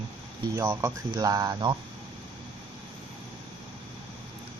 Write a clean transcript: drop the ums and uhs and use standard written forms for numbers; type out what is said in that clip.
อียอก็คือลาเนาะ